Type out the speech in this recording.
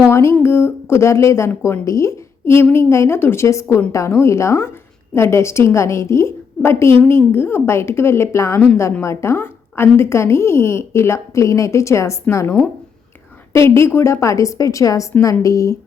Morning కుదరలేదనుకోండి, evening అయినా తుడిచేసుకుంటాను ఇలా dusting అనేది. బట్ ఈవినింగ్ బయటికి వెళ్ళే ప్లాన్ ఉందన్నమాట, అందుకని ఇలా క్లీన్ అయితే చేస్తున్నాను. టెడ్డీ కూడా పార్టిసిపేట్ చేస్తుందండి.